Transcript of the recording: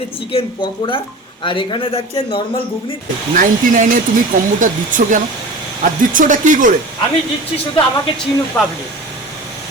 Chicken pakora, আর এখানে থাকছে normal ঘুগনি। 99-এ তুমি কম্বোটা দিচ্ছ কেন, আর দিচ্ছটা কি করে? আমি দিচ্ছি শুধু আমাকে চিনুক পাবলিক।